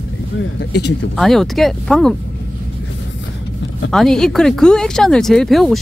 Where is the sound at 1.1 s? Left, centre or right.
Centre.